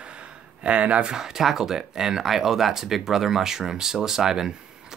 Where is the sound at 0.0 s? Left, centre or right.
Right.